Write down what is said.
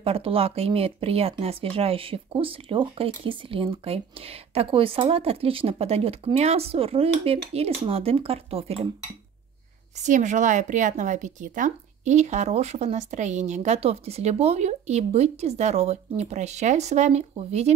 Портулака имеет приятный освежающий вкус с легкой кислинкой. Такой салат отлично подойдет к мясу, рыбе или с молодым картофелем. Всем желаю приятного аппетита и хорошего настроения. Готовьте с любовью и будьте здоровы. Не прощаюсь с вами. Увидимся.